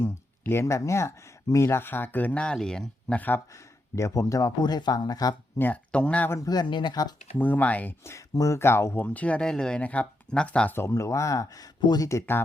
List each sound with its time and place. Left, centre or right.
0.0 s speech: left; by 3.2 s centre
3.2 s speech: left
3.5 s speech: left
4.6 s speech: left
5.5 s speech: left
6.4 s speech: left
7.3 s speech: left
8.0 s speech: left
9.0 s speech: left
10.8 s speech: left